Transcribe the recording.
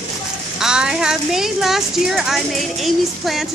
I have made last year, I made Amy's Plan to